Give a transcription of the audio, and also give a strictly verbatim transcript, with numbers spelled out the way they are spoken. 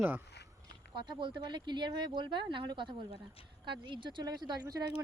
না। কথা বলতে পারলে ক্লিয়ারভাবে বলবা, না হলে কথা বলবা না। কাজ ইজ্জত চলে গেছে দশ বছর আগে।